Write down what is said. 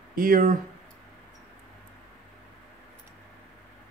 Ear.